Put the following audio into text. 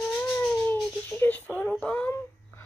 Hi, did you just photobomb?